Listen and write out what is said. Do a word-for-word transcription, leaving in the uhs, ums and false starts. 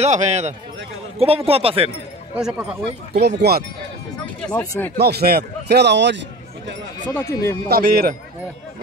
Da venda. Comprou por quanto, parceiro? Oi. Comprou por quanto? novecentos. novecentos. Você é da onde? Sou daqui mesmo. Tabira. É.